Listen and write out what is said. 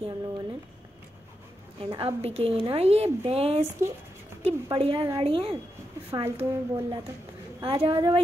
हम लोगों ने। एंड अब बिकेगी ना ये भैंस की, इतनी बढ़िया गाड़ी है, फालतू में बोल रहा था। आ जाओ आ जाओ भाई।